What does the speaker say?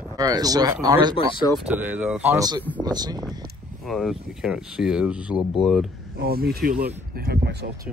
All right, so I hooked myself today though. So. Honestly, let's see. Well, you can't really see it. It was just a little blood. Oh, me too. Look, I hooked myself too.